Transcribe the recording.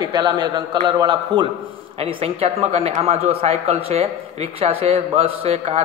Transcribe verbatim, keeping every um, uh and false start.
પહેલાં મેં રંગ કલરવાળા ફૂલ, એની સંખ્યાત્મક, અને આમાં જો સાયકલ છે, રિક્ષા છે, બસ છે, કાર.